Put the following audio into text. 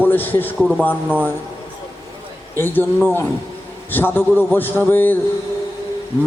বলে শেষ করবার নয়। এই জন্য সাধুগুরু বৈষ্ণবের।